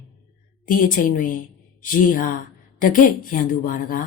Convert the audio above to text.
ဒီအချိန်တွင်ရေဟာတကယ့်ရန်သူပါတကား။